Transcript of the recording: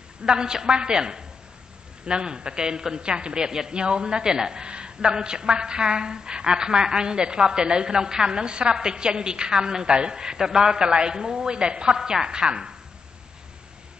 ដឹងច្បាស់ទៀតនឹងប្រកេនគុណចាស់ជម្រាបញាតិញោមណាទៀតណា ដឹងច្បាស់ថាអាត្មាអញដែលធ្លាប់តែនៅក្នុងខណ្ឌហ្នឹង ស្រាប់តែចេញពីខណ្ឌហ្នឹងទៅដល់កន្លែងមួយដែលផុតចាកខណ្ឌ។